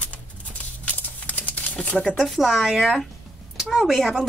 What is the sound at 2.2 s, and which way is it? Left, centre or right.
Speech, centre.